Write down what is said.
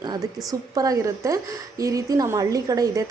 ಅದಕ್ಕೆ ಸೂಪರಾಗಿರುತ್ತೆ. ಈ ರೀತಿ ನಮ್ಮ ಹಳ್ಳಿ ಕಡೆ ಇದೇ.